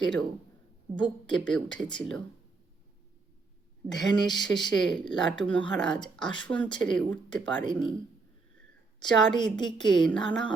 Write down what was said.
বুক কেঁপে উঠেছিল। ধ্যানের শেষে লাটু মহারাজ আসন ছেড়ে উঠতে পারেনি। চারিদিকে নানা।